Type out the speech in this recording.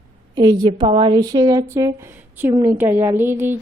এই যে পাওয়ার এসে গেছে, চিমনিটা জ্বালিয়ে দিয়েছি।